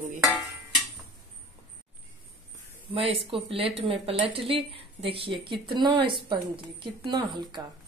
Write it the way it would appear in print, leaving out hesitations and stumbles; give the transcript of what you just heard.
मैं इसको प्लेट में पलट ली। देखिए कितना स्पंजी, कितना हल्का।